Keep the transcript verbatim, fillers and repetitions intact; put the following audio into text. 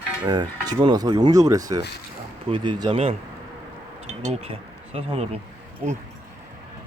예, 집어넣어서 용접을 했어요. 자, 보여드리자면 이렇게 사선으로. 오.